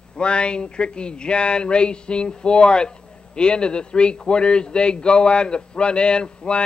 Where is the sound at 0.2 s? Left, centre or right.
Left.